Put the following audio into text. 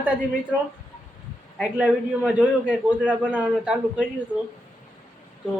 માતાજી મિત્રો, આગલા વિડીયોમાં જોયું કે ગોદડા બનાવવાનું ચાલુ કર્યું હતું, તો.